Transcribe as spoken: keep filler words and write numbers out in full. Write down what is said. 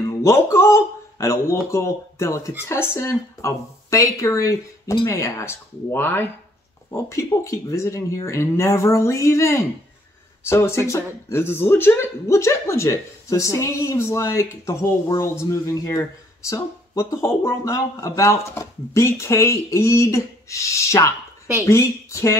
Local, at a local delicatessen, a bakery. You may ask, why? Well, people keep visiting here and never leaving. So it seems like this is legit, legit, legit. So it seems like the whole world's moving here. So let the whole world know about B K Eid Shop. Bake. B K.